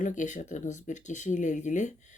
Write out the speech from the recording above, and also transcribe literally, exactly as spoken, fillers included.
Yaşadığınız bir kişiyle ilgili.